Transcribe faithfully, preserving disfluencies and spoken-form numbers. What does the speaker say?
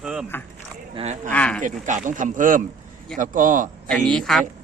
เพิ่ม อ่ะ นะฮะ อ่า สังเกตดูกาบต้องทำเพิ่ม แล้วก็ อย่างนี้ครับ